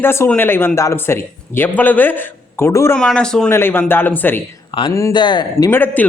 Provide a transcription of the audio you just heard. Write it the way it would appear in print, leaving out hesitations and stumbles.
சூழ்நிலை வந்தாலும் சரி, எவ்வளவு கொடூரமான சூழ்நிலை வந்தாலும் சரி, அந்த நிமிடத்தில்.